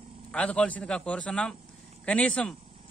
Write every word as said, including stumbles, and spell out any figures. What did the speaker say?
ఆదుకోవాల్సిందిగా కోరుతున్నాం. కనీసం.